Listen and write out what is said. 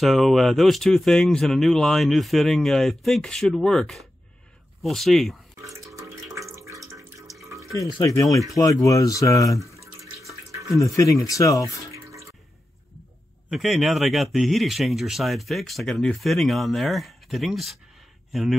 So those two things and a new line, new fitting, I think should work. We'll see. Okay, looks like the only plug was in the fitting itself. Okay, now that I got the heat exchanger side fixed, I got a new fitting on there, fittings, and a new